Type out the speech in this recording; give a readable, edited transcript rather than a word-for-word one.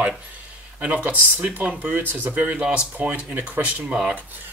And I've got slip-on boots as the very last point in a question mark.